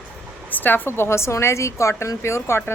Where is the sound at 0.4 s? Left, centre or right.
Left.